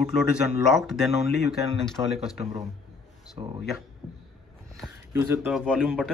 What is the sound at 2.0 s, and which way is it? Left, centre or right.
Speech, centre.